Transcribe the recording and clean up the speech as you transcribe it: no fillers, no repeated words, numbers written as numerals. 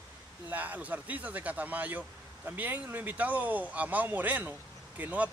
Los artistas de Catamayo. También lo he invitado a Mao Moreno, que no ha